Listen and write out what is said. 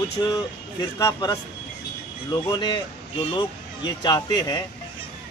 कुछ फिरका परस्त लोगों ने, जो लोग ये चाहते हैं।